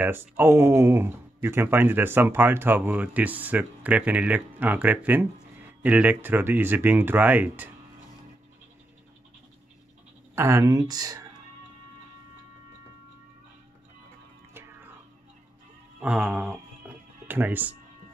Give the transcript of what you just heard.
Oh, you can find that some part of this graphene electrode is being dried. And can I?